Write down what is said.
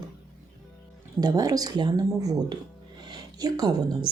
Давай розглянемо воду. Яка вона?